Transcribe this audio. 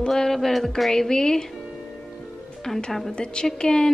A little bit of the gravy on top of the chicken.